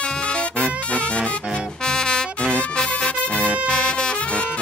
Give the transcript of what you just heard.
(no speech)